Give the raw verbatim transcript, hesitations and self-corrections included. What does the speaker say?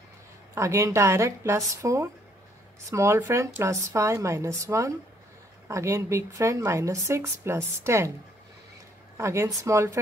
Again direct plus four, small friend plus five minus one, again big friend minus six plus ten, again small friend.